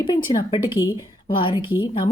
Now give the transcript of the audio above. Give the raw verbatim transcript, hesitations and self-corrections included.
కనిపించినప్పటికీ వారికి నమ.